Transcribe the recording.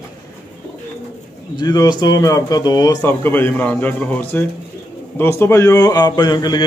जी दोस्तों, मैं आपका दोस्त, आपका भाई इमरान जट लाहौर से। दोस्तों भाइयों, आप भाइयों के लिए।